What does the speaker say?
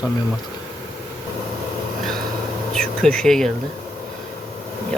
Tutamıyorum artık. Şu köşeye geldi.